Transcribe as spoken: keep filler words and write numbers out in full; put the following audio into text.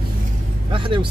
احنا.